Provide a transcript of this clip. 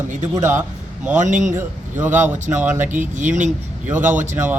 ఇది కూడా మార్నింగ్ యోగా వచ్చిన వాళ్ళకి, ఈవినింగ్ యోగా వచ్చిన.